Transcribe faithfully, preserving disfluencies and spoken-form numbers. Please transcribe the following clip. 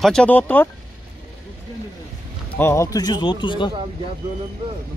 Канча деп аттыңар? Алты жүз отузга.